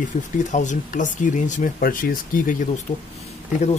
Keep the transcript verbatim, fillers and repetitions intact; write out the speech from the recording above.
Fifty thousand plus की range में purchase की गई है दोस्तों, ठीक है दोस्तों।